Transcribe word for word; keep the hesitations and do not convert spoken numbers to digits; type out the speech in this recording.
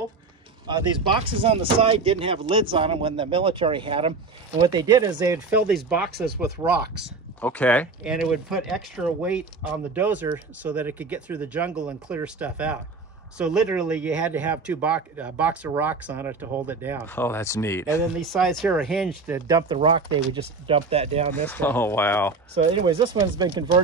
Uh, these boxes on the side didn't have lids on them when the military had them. And what they did is they'd fill these boxes with rocks. Okay. And it would put extra weight on the dozer so that it could get through the jungle and clear stuff out. So literally you had to have two box, uh, box of rocks on it to hold it down. Oh, that's neat. And then these sides here are hinged to dump the rock. They would just dump that down this way. Oh, wow. So anyways, this one's been converted.